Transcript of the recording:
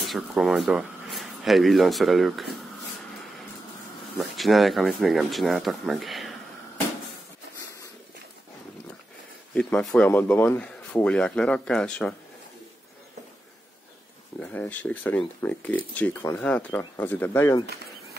És akkor majd a helyi villanyszerelők megcsinálják, amit még nem csináltak meg. Itt már folyamatban van fóliák lerakása. De a helyesség szerint még két csík van hátra, az ide bejön.